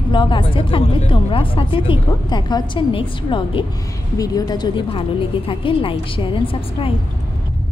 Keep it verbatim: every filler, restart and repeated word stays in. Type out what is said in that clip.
Blog আসতে থাকবে, তোমরা সাথে থেকো। দেখা হচ্ছে নেক্সট ব্লগে। ভিডিওটা যদি ভালো লেগে থাকে, like, share and subscribe.